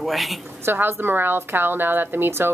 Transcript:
Way. So how's the morale of Cal now that the meet's over?